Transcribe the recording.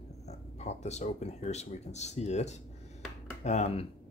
Pop this open here so we can see it.